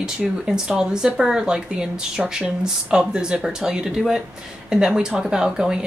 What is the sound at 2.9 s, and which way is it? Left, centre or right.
Speech, centre.